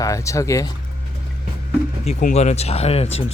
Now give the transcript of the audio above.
알차게 이 공간을 잘 지금.